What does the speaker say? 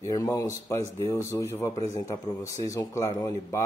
Irmãos, paz Deus, hoje eu vou apresentar para vocês um Clarone